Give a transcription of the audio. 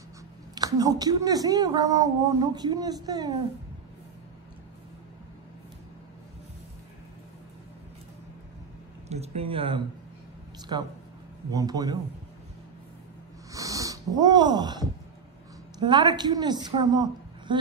No cuteness here, Grandma. Whoa, no cuteness there. Let's bring Scout 1.0. Whoa, a lot of cuteness, Grandma.